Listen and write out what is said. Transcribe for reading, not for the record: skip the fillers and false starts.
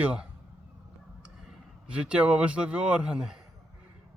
Життєво важливі органи.